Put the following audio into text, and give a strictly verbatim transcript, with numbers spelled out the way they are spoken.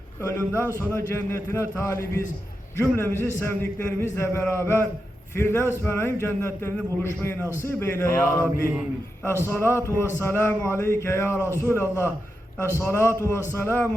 Ölümden sonra cennetine talibiz. Cümlemizi sevdiklerimizle beraber Firdevs ve Naim cennetlerini buluşmayı nasip eyle ya Rabbi. Es-salatu vesselamu aleyke ya Resulallah. Es-salatu vesselamu.